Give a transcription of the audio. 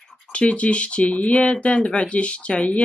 31, 21.